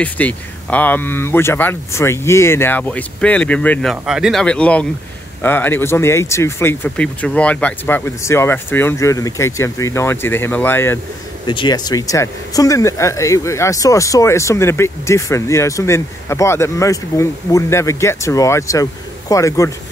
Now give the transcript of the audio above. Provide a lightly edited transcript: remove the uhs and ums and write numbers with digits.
50, which I've had for a year now, but it's barely been ridden. I didn't have it long, and it was on the A2 fleet for people to ride back to back with the CRF 300 and the KTM 390, the Himalayan, the GS310. Something that I sort of saw it as something a bit different, you know, something, a bike that most people would never get to ride, so quite a good